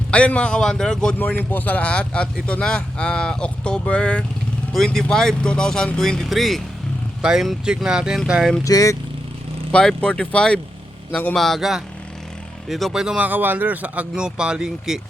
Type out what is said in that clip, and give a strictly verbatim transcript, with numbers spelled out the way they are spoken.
Ayan mga ka-wonder, good morning po sa lahat. At ito na, ah, October twenty-five, two thousand twenty-three. Time check natin, time check, five forty-five ng umaga. Dito pa ito mga ka-wonder sa Agno Palengke.